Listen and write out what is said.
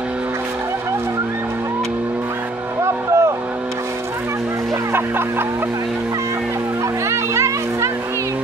Łap to! Ej, Jarek, zamknij!